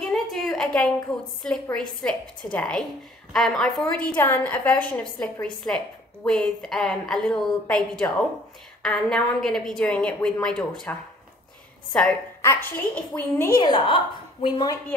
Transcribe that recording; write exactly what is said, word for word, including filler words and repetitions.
We're going to do a game called Slippery Slip today. Um, I've already done a version of Slippery Slip with um, a little baby doll, and now I'm going to be doing it with my daughter. So actually, if we kneel up, we might be